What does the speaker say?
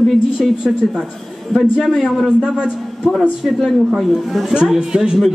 Dzisiaj przeczytać. Będziemy ją rozdawać po rozświetleniu choinki, dobrze? Czy jesteśmy